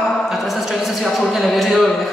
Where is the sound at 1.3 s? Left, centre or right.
Centre.